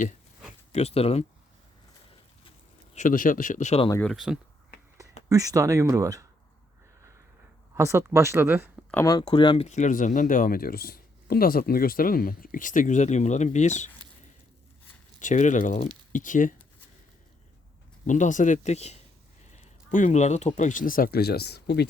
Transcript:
Gösterelim. Şu dış alana görüksün. 3 tane yumru var. Hasat başladı ama kuruyan bitkiler üzerinden devam ediyoruz. Bunu da hasatını gösterelim mi? İkisi de güzel yumruların. Bir çevirerek alalım. 2. Bunu da hasat ettik. Bu yumruları da toprak içinde saklayacağız. Bu bitki.